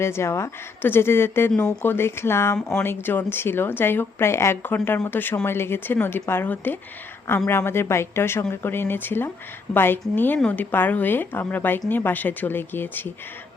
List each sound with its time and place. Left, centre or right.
0.0 s speech: left
1.5 s speech: centre
1.8 s a woman's voice: left